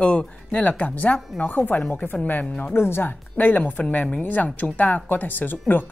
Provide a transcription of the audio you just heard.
Nên là cảm giác nó không phải là một cái phần mềm nó đơn giản. Đây là một phần mềm mình nghĩ rằng chúng ta có thể sử dụng được.